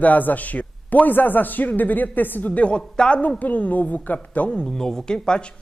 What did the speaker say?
Da Asashio. Pois Asashio deveria ter sido derrotado pelo novo capitão, o novo Kenpachi,